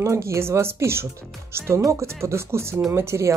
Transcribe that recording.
Многие из вас пишут, что ноготь под искусственным материалом.